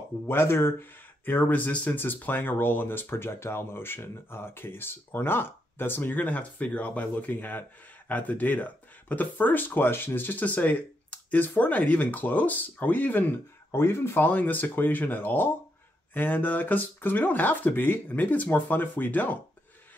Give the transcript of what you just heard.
Whether air resistance is playing a role in this projectile motion case or not. That's something you're going to have to figure out by looking at the data. But the first question is just to say, is Fortnite even close? Are we even following this equation at all? And because we don't have to be, and maybe it's more fun if we don't.